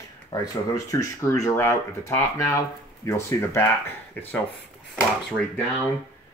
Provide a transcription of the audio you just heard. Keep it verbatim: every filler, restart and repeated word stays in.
All right, so those two screws are out at the top now. You'll see the back itself flops right down.